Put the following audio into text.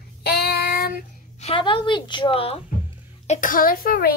And how about we draw a colorful rainbow?